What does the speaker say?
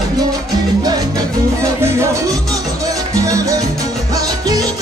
Tú no me quieres, aquí.